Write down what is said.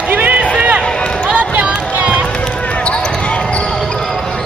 ディフェンス。戻って戻って。